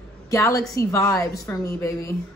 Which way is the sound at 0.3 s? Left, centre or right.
Centre.